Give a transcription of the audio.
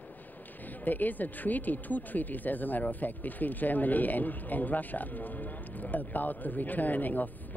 There is a treaty, two treaties as a matter of fact, between Germany and Russia about the returning of